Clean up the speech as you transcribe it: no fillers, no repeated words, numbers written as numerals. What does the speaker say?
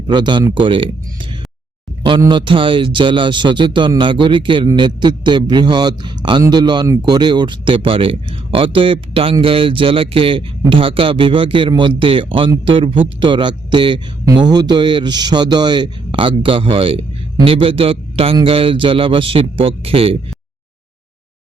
প্রদান করে। অন্যথায় জেলা সচেতন নাগরিকের নেতৃত্বে বৃহৎ আন্দোলন গড়ে উঠতে পারে। অতএব টাঙ্গাইল জেলাকে ঢাকা বিভাগের মধ্যে অন্তর্ভুক্ত রাখতে মহোদয়ের সদয় আজ্ঞা হয়। নিবেদক টাঙ্গাইল জেলাবাসীর পক্ষে।